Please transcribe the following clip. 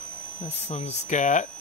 This one's got